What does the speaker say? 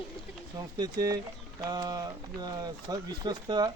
संस्थेचे विश्वस्त.